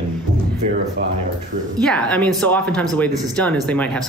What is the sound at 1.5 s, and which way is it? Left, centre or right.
Speech, right.